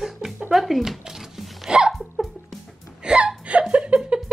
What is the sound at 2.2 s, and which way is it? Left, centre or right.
Music, centre.